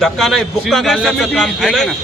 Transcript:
धक्का नाही, बुक्का घालण्याचं काम केलंय.